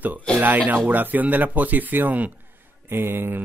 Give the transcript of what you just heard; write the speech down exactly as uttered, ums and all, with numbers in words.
La inauguración de la exposición en